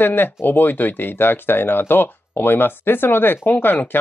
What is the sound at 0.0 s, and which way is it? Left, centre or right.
Speech, left.